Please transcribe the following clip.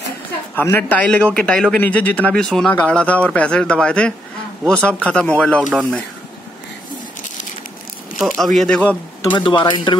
हमने टाइलों के नीचे जितना भी सोना गाड़ा था और पैसे दबाए थे वो सब खत्म हो गए लॉकडाउन में। तो अब ये देखो, अब तुम्हें दोबारा इंटरव्यू।